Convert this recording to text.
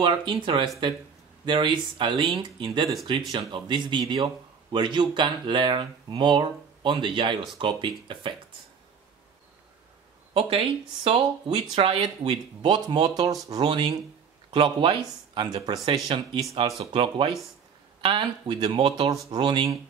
Are interested, there is a link in the description of this video where you can learn more on the gyroscopic effect. Okay, so we try it with both motors running clockwise, and the precession is also clockwise, and with the motors running